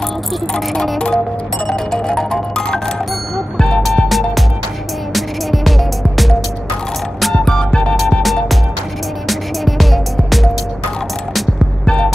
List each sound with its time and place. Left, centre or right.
0.9 s music: centre
7.4 s music: centre
9.3 s music: centre
11.8 s music: centre